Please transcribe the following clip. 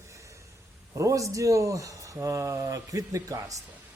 Розділ квітникарства.